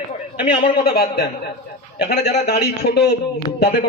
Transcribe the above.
আমি আমার কথা বাদ দেন, এখানে যারা দাঁড়িয়ে ছোট তাদের।